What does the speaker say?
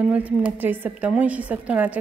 În ultimele 3 săptămâni și săptămâna